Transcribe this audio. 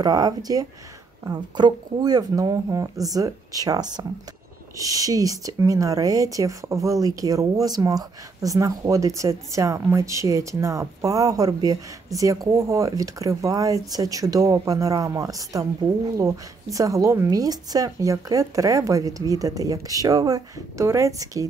Справді крокує в ногу з часом. Шість мінаретів, великий розмах, знаходиться ця мечеть на пагорбі, з якого відкривається чудова панорама Стамбулу. Загалом місце, яке треба відвідати, якщо ви турецький.